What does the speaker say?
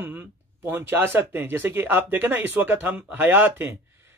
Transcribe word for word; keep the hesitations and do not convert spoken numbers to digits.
पहुंचा सकते हैं। जैसे कि आप देखें ना, इस वक्त हम हयात हैं।